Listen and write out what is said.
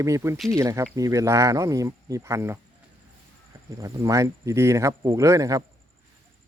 มีพื้นที่นะครับ มีเวลาเนาะมีพันธุ์เนาะ มีพันธุ์ต้นไม้ดีๆนะครับ ปลูกเลยนะครับ